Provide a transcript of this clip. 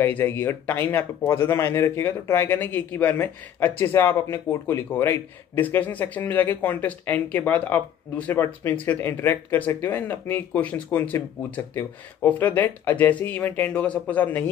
जाएगी और टाइम यहाँ पे बहुत ज़्यादा मायने रखेगा, तो ट्राई करना कि एक ही बार में अच्छे से आप अपने कोड को लिखो, right. Discussion section में जाके कॉन्टेस्ट एंड के बाद आप दूसरे पार्टिसिपेंट्स के साथ इंटरेक्ट कर सकते हो एंड अपनी क्वेश्चंस को उनसे भी पूछ सकते हो। आफ्टर that जैसे ही इवेंट एंड होगा, सपोज आप नहीं